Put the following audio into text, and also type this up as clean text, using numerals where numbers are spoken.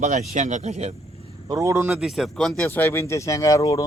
बघा शेंगा कशा आहेत, रोडूनच दिसतात. कोणत्या सोयाबीनच्या शेंगा रोडून.